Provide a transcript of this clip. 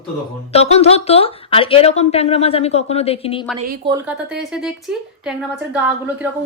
তখন ধরতো। আর এরকম ট্যাংরা মাছ আমি কখনো দেখিনি, মানে এই কলকাতাতে এসে দেখছি ট্যাংরা মাছের গা গুলো কিরকম।